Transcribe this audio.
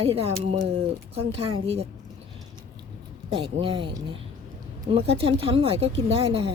ที่ดามือค่อนข้างที่จะ แตกง่ายนะ มันก็ช้ำๆหน่อยก็กินได้นะคะ